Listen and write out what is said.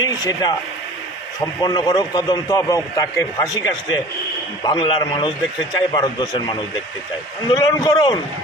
সেটা সম্পন্ন করুক তদন্ত, এবং তাকে ফাঁসি কাস্টে বাংলার মানুষ দেখতে চায়, ভারতবর্ষের মানুষ দেখতে চায়। আন্দোলন করুন।